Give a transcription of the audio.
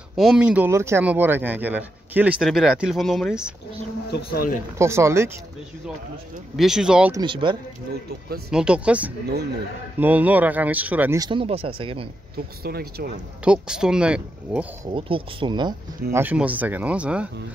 10 ming dollar kami bor ekan, akalar. Kelishtirib beradi. Telefon nomeringiz? 90lik. 90lik. 561. 561. 09. 09. 00. 00 raqamiga chiqishaveradi. Necha tonna bosasiz, aka, bunga? 9 tonnagacha olaman. 9 tonna. Oho, 9 tonna. Mana shuni bosasiz ekan o'zi, ha?